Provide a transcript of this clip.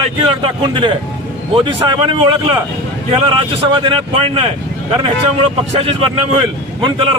लायकी दाखवून दिले. मोदी साहेबांनी बी ओळखलं की ह्याला राज्यसभा देण्यात पॉईंट नाही, कारण ह्याच्यामुळे पक्षाचीच बदनामी होईल, म्हणून त्याला.